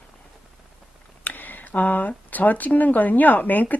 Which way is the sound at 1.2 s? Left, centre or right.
Left.